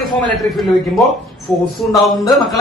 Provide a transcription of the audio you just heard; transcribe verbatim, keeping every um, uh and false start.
Uniform electric field വെക്കുമ്പോൾ force ഉണ്ടാവുന്നുണ്ട് മക്കളെ.